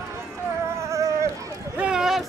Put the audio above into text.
Yes.